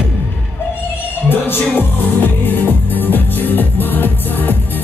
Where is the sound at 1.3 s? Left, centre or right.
Left.